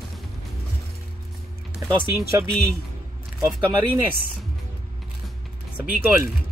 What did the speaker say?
Ito, Cynthia B of Camarines sa Bicol.